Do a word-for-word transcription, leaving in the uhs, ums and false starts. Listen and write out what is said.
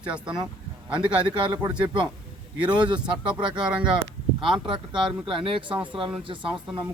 చేస్తాను. అందుకే అధికారులు కూడా చెప్పాం, ఈరోజు చట్ట ప్రకారంగా కాంట్రాక్ట్ కార్మికులు అనేక సంవత్సరాల నుంచి సంస్థ నమ్ము.